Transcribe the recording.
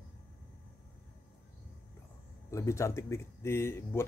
Lebih cantik dibuat.